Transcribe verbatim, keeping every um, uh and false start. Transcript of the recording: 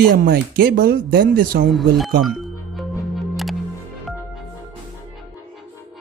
D M I cable, then the sound will come.